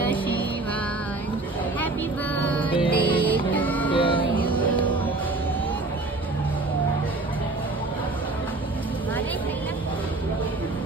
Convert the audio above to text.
Shivansh, happy birthday to you.